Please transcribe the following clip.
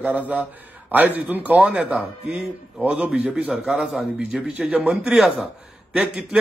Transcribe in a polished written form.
आसा. आयज हितून कळोन येता की हो जो बीजेपी सरकार आसा आनी बीजेपीचे जे मंत्री आसा ते कितले.